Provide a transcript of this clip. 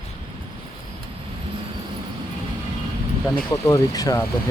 এখানে কত রিক্সা দেখেন।